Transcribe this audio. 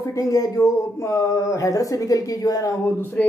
Fitting है जो header से निकल के जो है ना वो दूसरे।